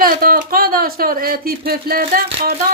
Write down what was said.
Evet arkadaşlar, eti pöflerden kardan.